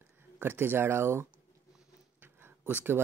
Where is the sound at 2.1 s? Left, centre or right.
Right.